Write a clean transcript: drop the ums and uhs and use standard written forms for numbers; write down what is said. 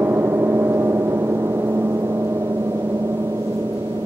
(no speech)